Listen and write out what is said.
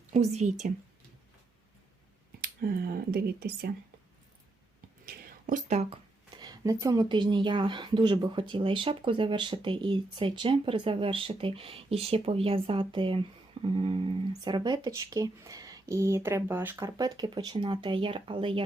У звіті дивіться. Ось так. На цьому тижні я дуже би хотіла і шапку завершити, і цей джемпер завершити, і ще пов'язати серветочки, і треба шкарпетки починати, але я